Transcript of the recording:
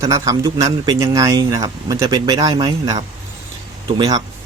ฒนธรรมยุคนั้นเป็นยังไงนะครับ มันจะเป็นไปได้ไหมนะครับ ถูกไหมครับ